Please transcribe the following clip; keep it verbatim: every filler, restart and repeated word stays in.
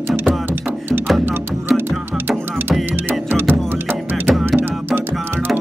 बात आता पूरा जहां गुणा मेले जखौली में कांडा बकाणो।